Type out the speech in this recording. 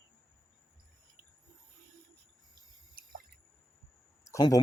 ของผม